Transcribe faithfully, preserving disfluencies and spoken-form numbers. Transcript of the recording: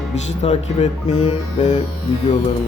Bizi takip etmeyi ve videolarımızı